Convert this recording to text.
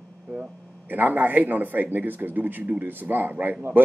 Yeah. And I'm not hating on the fake niggas, because do what you do to survive, right? No.